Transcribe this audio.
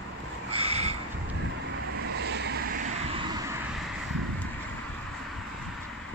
(no speech)